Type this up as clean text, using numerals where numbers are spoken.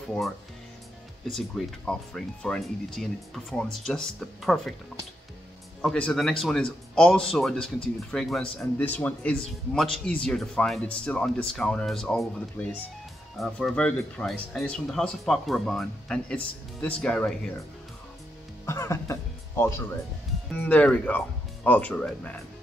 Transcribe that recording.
For it's a great offering for an EDT, and it performs just the perfect amount. Okay, so the next one is also a discontinued fragrance, and this one is much easier to find. It's still on discounters all over the place for a very good price, and it's from the house of Paco Rabanne, and it's this guy right here, Ultra Red. And there we go, Ultra Red, man.